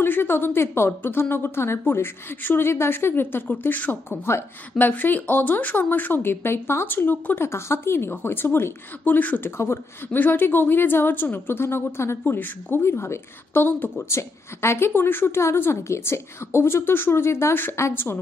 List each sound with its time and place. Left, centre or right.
0.0 s a woman's voice: left
7.4 s a woman's voice: left
12.3 s a woman's voice: left
12.8 s a woman's voice: left
13.5 s a woman's voice: left
14.0 s a woman's voice: left